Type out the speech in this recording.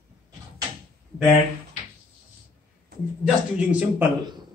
That just using simple